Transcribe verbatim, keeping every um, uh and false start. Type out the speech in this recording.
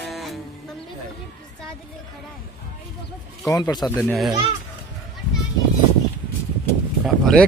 Mummy बोली प्रसाद ले खड़ा है। कौन प्रसाद लेने आया है? अरे।